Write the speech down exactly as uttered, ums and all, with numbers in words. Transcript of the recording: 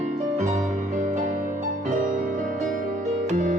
(no speech)